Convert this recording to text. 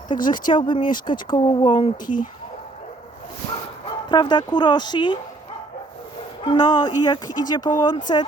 Także chciałby mieszkać koło łąki. Prawda, Kuroshi? No i jak idzie po łące,